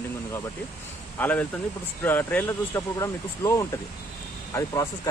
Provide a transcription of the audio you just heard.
ఉంది కాబట్టి అలా వెళ్తుంది. ఇప్పుడు ట్రైలర్ చూసేటప్పుడు కూడా మీకు స్లో ఉంటుంది, అది ప్రాసెస్.